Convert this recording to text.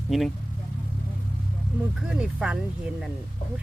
นิดนึง มื้อคืนนี่ฝันเห็นนั่นผู้